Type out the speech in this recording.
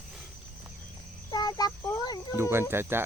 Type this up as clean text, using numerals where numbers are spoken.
ดูกันจะๆ